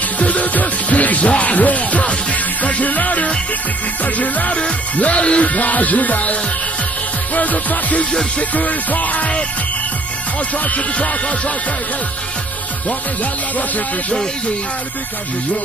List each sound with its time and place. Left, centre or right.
0.2 s music: left
7.3 s music: left
10.6 s music: left